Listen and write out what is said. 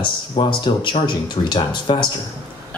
While still charging 3 times faster.